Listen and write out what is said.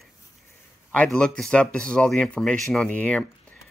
I had to look this up. This is all the information on the amp.